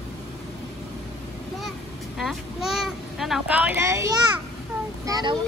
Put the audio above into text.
Mẹ. Hả? Mẹ. Nó nào coi đi. Mẹ đâu.